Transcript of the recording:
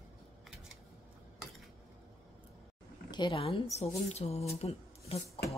계란, 소금 조금 넣고.